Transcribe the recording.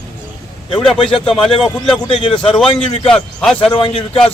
एवढ्या पैशात तर मालेगाव कुठल्या कुठे गेले. सर्वांगी विकास, हा सर्वांगी विकास.